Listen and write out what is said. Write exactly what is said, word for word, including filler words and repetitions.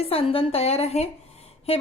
सांधण तयार आहे. हे.